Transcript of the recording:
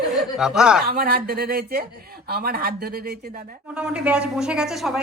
বাবা। আমার হাত ধরে রয়েছে, আমার হাত ধরে রয়েছে দাদা। মোটামুটি ব্যাচ বসে গেছে সবাই।